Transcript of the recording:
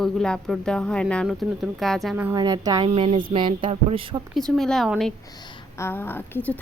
ওইগুলো আপলোড দেওয়া হয় না, নতুন নতুন কাজ আনা হয় না, টাইম ম্যানেজমেন্ট, তারপরে সব কিছু মেলায় অনেক কিছু।